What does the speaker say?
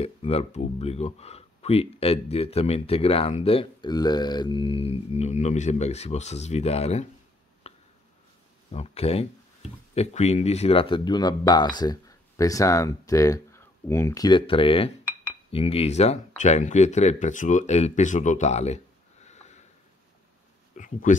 Dal pubblico. Qui è direttamente grande, non mi sembra che si possa svitare. Ok, e quindi si tratta di una base pesante 1,3 kg in ghisa, cioè 1,3 kg è il peso totale. Su questi.